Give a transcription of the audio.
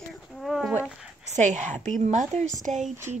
What? Say Happy Mother's Day, Gigi.